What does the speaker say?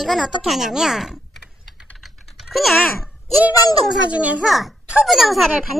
이건 어떻게 하냐면 그냥 일반 동사 중에서 to부정사를.